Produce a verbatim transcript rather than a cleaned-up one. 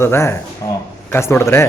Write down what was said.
ಅದ ಹಾಂ. ಕಾಸು ನೋಡಿದ್ರೆ.